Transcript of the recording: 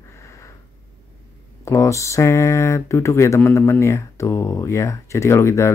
Kloset duduk ya teman-teman ya. Tuh ya. Jadi kalau kita